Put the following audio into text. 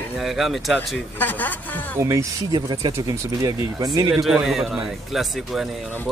Miaka kama 3 hivi tu. Umeishije hapo katikati ukimsubiria Gigi? Kwa nini kilikuwa Sile tu yani, unakupa tumaini? Kila siku yani unaambiwa.